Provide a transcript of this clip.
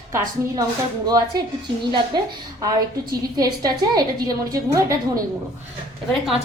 কাশ্মীরি লঙ্কার গুঁড়ো আছে, একটু চিনি লাগবে, আর একটু চিলি পেস্ট আছে, এটা জিরে মরিচের গুঁড়ো, এটা ধনে গুঁড়ো। এবারে কাঁচা।